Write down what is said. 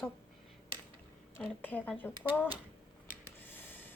이렇게 해가지고.